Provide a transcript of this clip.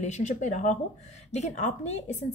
Relationship में रहा हो, लेकिन आपने इस।